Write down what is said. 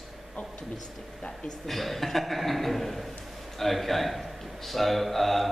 Optimistic, that is the word. Okay, so.